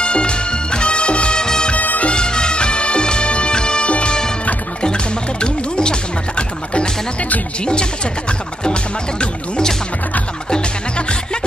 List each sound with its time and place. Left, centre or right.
0.0 s music: left
1.4 s music: left
1.8 s music: left
2.1 s music: left
3.5 s music: left
7.6 s speech: left